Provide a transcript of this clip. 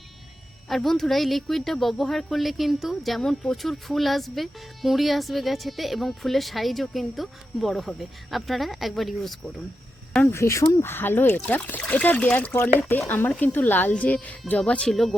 আর বন্ধুরা, এই লিকুইডটা ব্যবহার করলে কিন্তু যেমন প্রচুর ফুল আসবে, কুঁড়ি আসবে গাছেতে, এবং ফুলের সাইজও কিন্তু বড় হবে। আপনারা একবার ইউজ করুন, কারণ ভীষণ ভালো এটা। এটা দেওয়ার ফলেতে আমার কিন্তু লাল যে জবা ছিল।